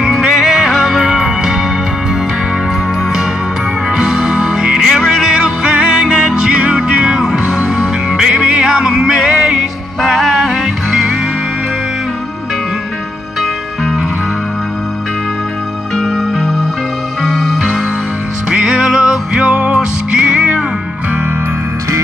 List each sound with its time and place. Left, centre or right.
0.0 s music: centre
3.9 s music: centre
16.0 s music: centre